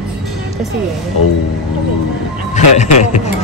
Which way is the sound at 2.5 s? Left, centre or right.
Left.